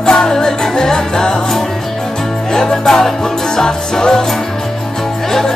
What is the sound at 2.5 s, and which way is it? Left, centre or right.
Music, centre.